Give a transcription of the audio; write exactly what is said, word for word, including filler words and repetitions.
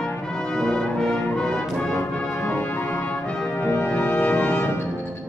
(no speech)